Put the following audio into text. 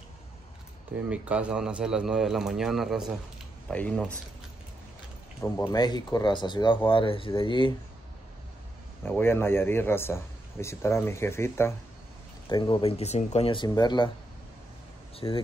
Estoy en mi casa, van a ser las 9 de la mañana, raza. Pa' irnos rumbo a México, raza, Ciudad Juárez. Y de allí me voy a Nayarit, raza, visitar a mi jefita. Tengo 25 años sin verla. Así de